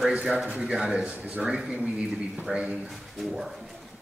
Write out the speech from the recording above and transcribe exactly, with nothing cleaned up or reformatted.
Praise God for who God is. Is there anything we need to be praying for?